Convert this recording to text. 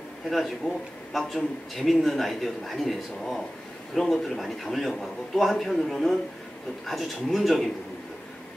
해가지고 막 좀 재밌는 아이디어도 많이 내서 그런 것들을 많이 담으려고 하고, 또 한편으로는 또 아주 전문적인 부분들.